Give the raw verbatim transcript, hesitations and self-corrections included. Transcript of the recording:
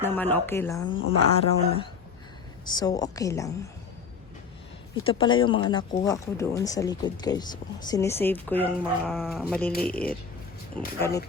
Naman okay lang. Umaaraw na. So, okay lang. Ito pala yung mga nakuha ko doon sa likod, guys. Oh, sinisave ko yung mga maliliit. Ganito.